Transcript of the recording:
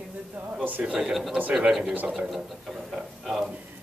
We'll see if I can do something about that.